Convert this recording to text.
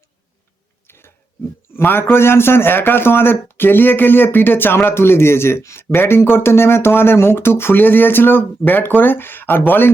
Marco Jansen একা তোমাদের কেলিয়ে কেলিয়ে পিঠে চামড়া তুলে দিয়েছে। ব্যাটিং করতে নেমে তোমাদের মুখ টুক ফুলিয়ে দিয়েছিল ব্যাট করে, আর বোলিং।